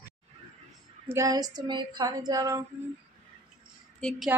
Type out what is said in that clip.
Guys तो मैं खाने जा रहा हूँ। ये क्या।